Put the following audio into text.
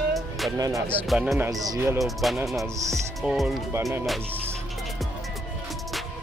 Bananas, bananas, yellow bananas, all bananas.